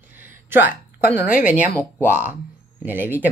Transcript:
Cioè, quando noi veniamo qua, nelle vite